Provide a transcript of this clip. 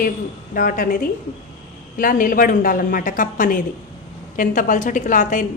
Dot అనేది ఇలా నిలబడి ఉండాలన్నమాట. కప్ అనేది ఎంత పల్చటి క్లాత్.